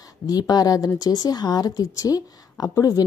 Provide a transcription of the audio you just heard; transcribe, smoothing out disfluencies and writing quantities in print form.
దీపారాధన చేసి హారతి ఇచ్చి అప్పుడు.